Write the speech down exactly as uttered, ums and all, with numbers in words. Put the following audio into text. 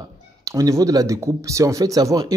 Au niveau de la découpe, c'est en fait savoir.